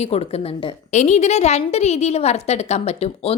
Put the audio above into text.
കൊടുക്കുന്നുണ്ട്. ഇനി ഇതിനെ രണ്ട് രീതിയിൽ വറുത്തെടുക്കാൻ പറ്റും.